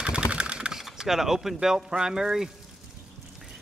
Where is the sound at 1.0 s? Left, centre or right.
Centre.